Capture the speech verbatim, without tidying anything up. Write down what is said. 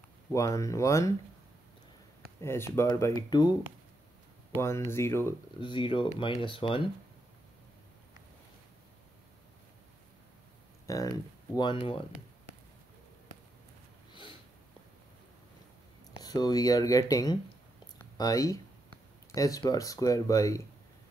one one, h bar by two, one zero zero minus one and one one. So we are getting I h bar square by